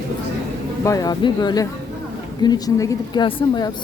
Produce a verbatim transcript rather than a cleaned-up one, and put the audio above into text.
Bayağı bir böyle gün içinde gidip gelsem bayağı bir.